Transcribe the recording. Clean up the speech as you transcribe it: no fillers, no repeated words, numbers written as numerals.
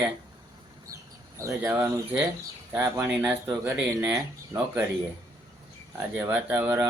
હવે જવાનું છે ચા પાણી નાસ્તો કરીને નોકરીએ. આજે વાતાવરણ.